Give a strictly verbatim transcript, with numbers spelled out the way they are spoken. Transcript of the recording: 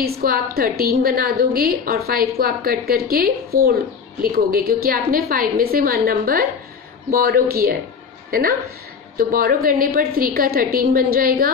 इसको आप थर्टीन बना दोगे और फाइव को आप कट करके फोर लिखोगे, क्योंकि आपने फाइव में से one number बोरो किया है, है ना। तो बोरो करने पर थ्री का थर्टीन बन जाएगा।